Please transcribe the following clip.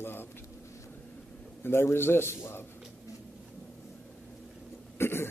Loved. And they resist love.